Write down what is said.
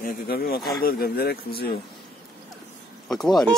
Gabi makam do gabi direkt uziyo. Akvaris.